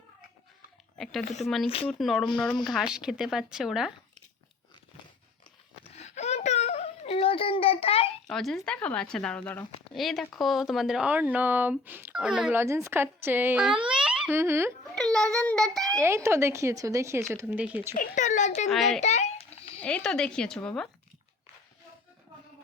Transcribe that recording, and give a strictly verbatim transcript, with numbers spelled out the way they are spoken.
একটা দুটো মানে একটু নরম নরম ঘাস খেতে পাচ্ছে ওরা। লজেন্স দেখাবো? আচ্ছা দাঁড়ো দাঁড়ো, এই দেখো তোমাদের অর্ণব, অর্ণব লজেন্স খাচ্ছে। হুম হুম এই তো দেখিয়েছো, দেখিয়েছো তুমি, দেখিয়েছো। এই তো দেখিয়েছো বাবা।